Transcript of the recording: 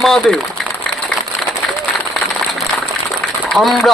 Mahadev. আমরা।